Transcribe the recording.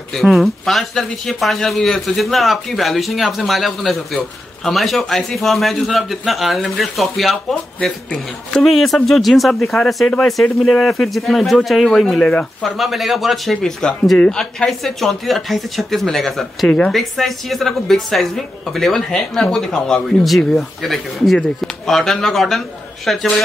सकते हो। 5,000 भी चाहिए, 5,000 भी, तो जितना आपकी वैल्यूएशन के आपसे माल है उतना ले सकते हो। हमारी शॉप ऐसी फर्म है जो सर आप जितना अनलिमिटेड स्टॉक भी आपको दे सकते हैं। तो भैया ये सब जो जीन्स आप दिखा रहे हैं set bye set मिलेगा या फिर जितना जो चाहिए वही मिलेगा? फर्मा मिलेगा पूरा 6 पीस का जी। 28 से 34, 28 से 36 मिलेगा सर। ठीक है। बिग साइज चाहिए सर आपको, बिग साइज भी अवेलेबल है, मैं आपको दिखाऊंगा वीडियो। जी भैया। ये देखिए, ये देखिए कॉटन में कॉटन स्ट्रेचेबल।